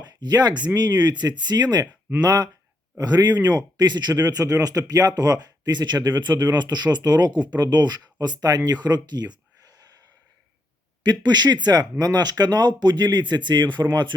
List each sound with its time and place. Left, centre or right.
0.0 s speech: right
1.9 s a sound: right
2.2 s speech: right
11.0 s speech: right